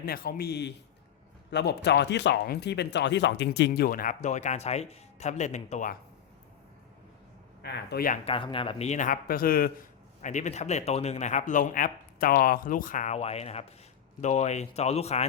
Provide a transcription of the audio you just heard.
เนี่ยเขามี ระบบจอที่ 2 ที่เป็นจอที่ 2 จริง ๆ อยู่นะครับ โดยการใช้แท็บเล็ต1ตัว ตัวอย่างการทำงานแบบนี้นะครับ ก็คืออันนี้เป็นแท็บเล็ตตัวหนึ่งนะครับ ลงแอปจอลูกค้าไว้นะครับ โดยจอลูกค้า